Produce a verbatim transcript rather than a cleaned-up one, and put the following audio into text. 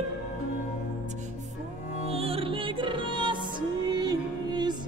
For le grazie.